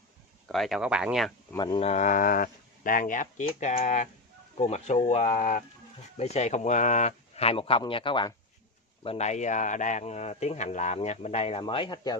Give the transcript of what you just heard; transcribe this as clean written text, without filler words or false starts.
Rồi chào các bạn nha, mình đang gáp chiếc Komatsu BC0210 nha các bạn. Bên đây đang tiến hành làm nha, bên đây là mới hết trơn.